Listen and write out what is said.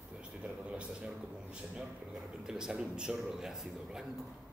Entonces estoy tratando a este señor como un señor, pero de repente le sale un chorro de ácido blanco.